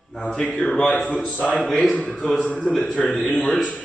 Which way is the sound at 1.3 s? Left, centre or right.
Left.